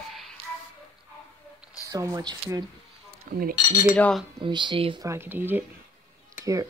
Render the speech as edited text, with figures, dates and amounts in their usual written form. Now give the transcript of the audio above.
So much food. I'm gonna eat it all. Let me see if I could eat it. Here.